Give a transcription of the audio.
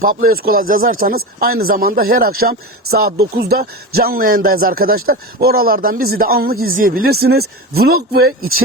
Pablo Özkolaz yazarsanız aynı zamanda her akşam saat 9'da canlı yayındayız arkadaşlar. Oralardan bizi de anlık izleyebilirsiniz. Vlog ve içerik.